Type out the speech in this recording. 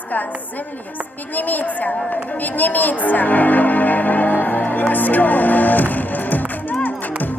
З землі. Підніміться, підніміться. Let's go.